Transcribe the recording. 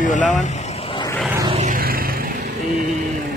Violaban. Y